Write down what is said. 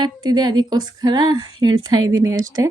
ಆಗ್ತಿದೆ, ಅದಕ್ಕೋಸ್ಕರ ಹೇಳ್ತಾ ಇದ್ದೀನಿ ಅಷ್ಟೇ.